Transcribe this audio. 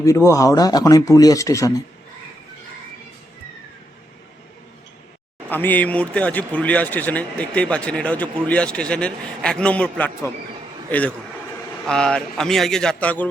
বেরোবো হাওড়া। এখন আমি পুরুলিয়া স্টেশনে। আমি এই মুহূর্তে আছি পুরুলিয়া স্টেশনে। দেখতেই পাচ্ছেন এটা হচ্ছে পুরুলিয়া স্টেশনের 1 নম্বর প্ল্যাটফর্ম, এই দেখুন। আর আমি আজকে যাত্রা করব।